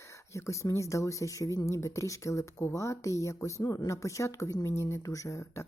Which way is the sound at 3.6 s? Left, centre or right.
Left.